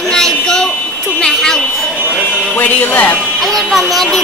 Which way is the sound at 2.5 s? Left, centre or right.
Left.